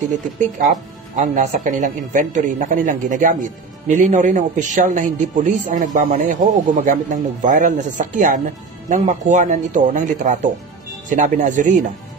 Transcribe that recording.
Utility pickup ang nasa kanilang inventory na kanilang ginagamit. Nilinaw rin ng opisyal na hindi pulis ang nagmamaneho o gumagamit ng nag-viral na sasakyan nang makuhanan ito ng litrato. Sinabi ni Azurina,